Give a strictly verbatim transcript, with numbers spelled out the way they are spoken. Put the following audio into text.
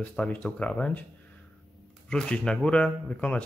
Wstawić tą krawędź, wrzucić na górę, wykonać.